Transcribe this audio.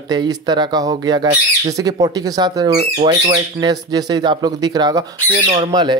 इस तरह का हो गया गाइस, जैसे कि पोटी के साथ वाइट वाइटनेस जैसे आप लोग दिख रहा होगा, तो ये नॉर्मल है।